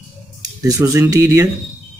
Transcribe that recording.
This was interior.